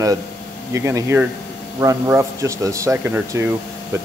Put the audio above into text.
You're gonna hear it run rough just a second or two, but